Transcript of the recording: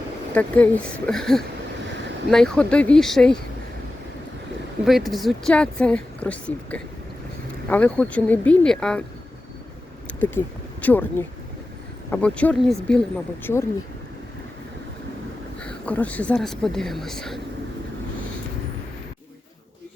Такий найходовіший вид взуття — це кросівки. Але хочу не білі, а такі чорні. Або чорні з білим, або чорні. Коротше, зараз подивимося.